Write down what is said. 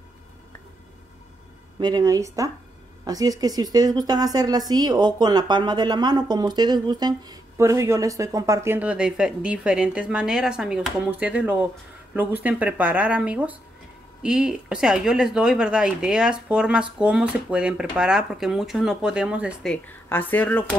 Miren, ahí está. Así es que si ustedes gustan hacerla así o con la palma de la mano, como ustedes gusten, por eso yo les estoy compartiendo de diferentes maneras, amigos, como ustedes lo gusten preparar, amigos. Y, o sea, yo les doy, ¿verdad?, ideas, formas, cómo se pueden preparar, porque muchos no podemos hacerlo.